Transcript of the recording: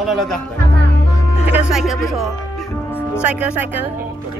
这个帅哥不错，帅哥帅哥。